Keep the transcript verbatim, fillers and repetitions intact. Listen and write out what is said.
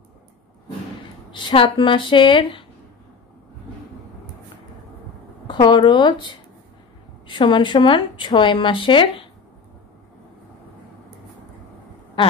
সাত মাসের খরচ সমান সমান ছয় মাসের।